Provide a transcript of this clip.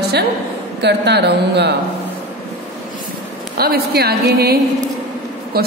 करता रहूंगा। अब इसके आगे है।